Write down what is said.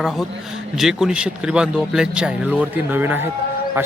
आहोत. जे कोणी शेतकरी बांधव आपल्या चॅनलवरती नवीन आहेत.